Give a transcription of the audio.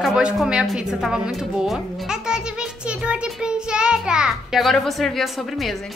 Acabou de comer a pizza, tava muito boa. Eu tô de vestido de princesa. E agora eu vou servir a sobremesa.